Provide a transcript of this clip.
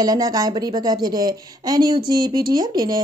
လက်နက်ကိုင်ပဋိပက္ခဖြစ်တဲ့ NUG PDF တွေနဲ့